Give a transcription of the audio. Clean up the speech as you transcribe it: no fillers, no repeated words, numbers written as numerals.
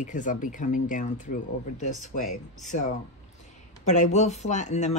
Because I'll be coming down through over this way. So, but I will flatten them.